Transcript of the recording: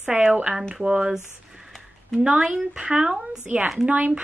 Sale and was £9. Yeah, £9.